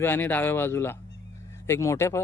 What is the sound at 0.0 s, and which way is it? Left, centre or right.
Speech, centre.